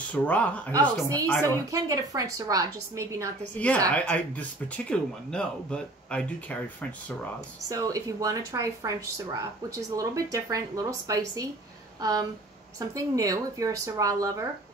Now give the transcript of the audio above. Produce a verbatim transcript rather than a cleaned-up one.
Syrah. I just don't, Oh, see? So I don't, you can get a French Syrah, just maybe not this exact. Yeah, I, I this particular one, no, but I do carry French Syrahs. So if you want to try French Syrah, which is a little bit different, a little spicy, um, something new if you're a Syrah lover.